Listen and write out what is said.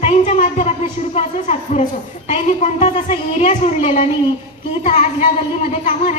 ताईंच्या माध्यमातून शिरपूर असो, सातपूर असो, ताईंनी कोणताच असा एरिया सोडलेला नाही की इथं आज ह्या गल्लीमध्ये कामं.